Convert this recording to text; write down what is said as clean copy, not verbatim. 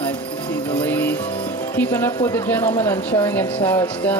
Nice to see the ladies keeping up with the gentlemen and showing us how it's done.